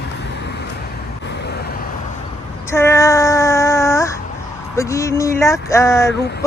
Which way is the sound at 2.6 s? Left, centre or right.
Centre.